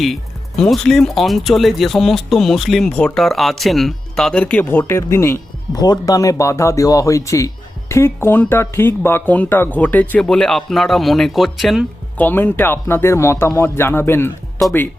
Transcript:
মুসলিম অঞ্চলে যে সমস্ত মুসলিম ভোটার আছেন তাদেরকে ভোটের দিনে ভোটদানে বাধা দেওয়া হয়েছে। ঠিক কোনটা ঠিক বা কোনটা ঘটেছে বলে আপনারা মনে করছেন, কমেন্টে আপনাদের মতামত জানাবেন। তবে